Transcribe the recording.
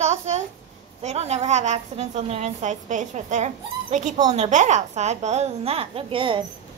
Also, they don't ever have accidents on their inside space right there. They keep pulling their bed outside, but other than that, they're good.